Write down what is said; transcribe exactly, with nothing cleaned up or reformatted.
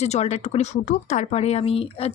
যে জলটা একটুখানি ফুটুক, তারপরে আমি।